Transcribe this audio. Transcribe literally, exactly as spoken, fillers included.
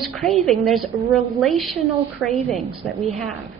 Craving, there's relational cravings that we have.